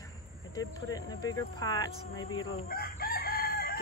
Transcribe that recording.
I did put it in a bigger pot, so maybe it'll